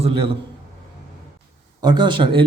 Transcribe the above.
Hazırlayalım. Arkadaşlar.